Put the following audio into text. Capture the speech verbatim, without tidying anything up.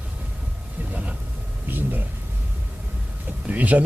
Zindana. Zindana. İnsan.